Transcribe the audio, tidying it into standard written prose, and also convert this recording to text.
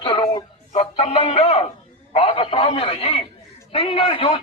స్వచ్ఛందంగా భాగస్వాములయ్యి single use.